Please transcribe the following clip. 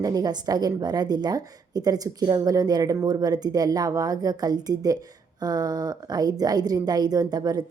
ನನಗೆ ಅಷ್ಟಾಗೇನು ಬರೋದಿಲ್ಲ. ಈ ಥರ ಚುಕ್ಕಿ ರಂಗೋಲಿ ಒಂದು 2-3 ಬರುತ್ತಿದೆ ಎಲ್ಲ ಆವಾಗ ಕಲ್ತಿದ್ದೆ. 5 5ರಿಂದ 5 ಅಂತ ಬರುತ್ತೆ.